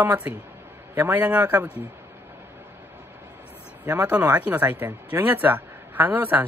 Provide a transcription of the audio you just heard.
祭り、山稲川歌舞伎、大和の秋の祭典。12月は、羽黒山。